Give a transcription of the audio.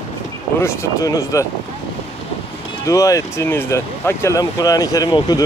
Oruç tuttuğunuzda, dua ettiğinizde, Hak kelamı Kur'an-ı Kerim okuduğunuzda.